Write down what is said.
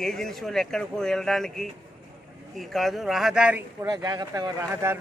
Agency వాళ్ళు ఎక్కడికో వెళ్ళడానికి ఈ కాదు, రహదారి కూడా జాగ్రత్తగా రహదారి.